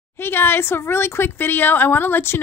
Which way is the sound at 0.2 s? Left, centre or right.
Left.